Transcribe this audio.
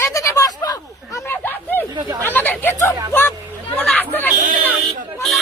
এদিকে বসবো, আমরা যাচ্ছি, আমাদের কিছু কোনো আসছে না, কিছু না। কোনো।